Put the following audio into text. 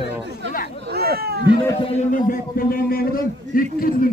Bino Kalimning Zohid polvon nomidan 200 ming.